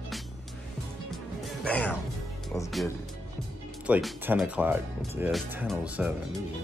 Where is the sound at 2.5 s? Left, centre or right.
Centre.